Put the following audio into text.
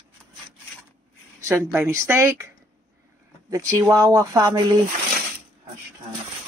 Sent by mistake. The Chihuahua family. Hashtag.